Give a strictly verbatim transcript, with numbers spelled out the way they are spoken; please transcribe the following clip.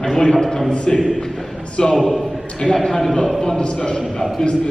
I go, you have to come and see. So I got kind of a fun discussion about business.